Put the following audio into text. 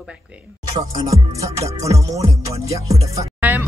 Back there. Truck and I tap that on a morning one, yeah, with a fat. I am